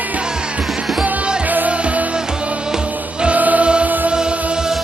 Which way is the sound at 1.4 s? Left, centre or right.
Right.